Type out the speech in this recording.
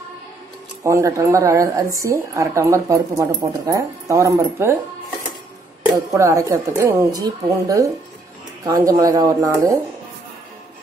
1.5 tumbler அரிசி, அரை tumbler பருப்பு மட்டும் போட்டிருக்கேன். துவரம் பருப்பு அது கூட அரைக்கிறதுக்கு இஞ்சி, பூண்டு, காஞ்ச மிளகாய் ஒரு 4.